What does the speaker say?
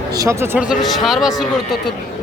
সবচেয়ে ছোট ছোট সার বাছুর করে তথ্য।